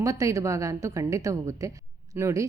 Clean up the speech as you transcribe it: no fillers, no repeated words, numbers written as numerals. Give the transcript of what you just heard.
95 ಭಾಗ ಅಂತೂ ಖಂಡಿತ ಹೋಗುತ್ತೆ. ನೋಡಿ.